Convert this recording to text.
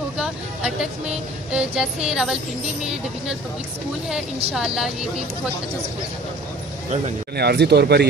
होगा अटक में, जैसे रावलपिंडी में divisional public school है, इंशाअल्लाह ये भी बहुत अच्छा स्कूल है। आर्जी तौर पर।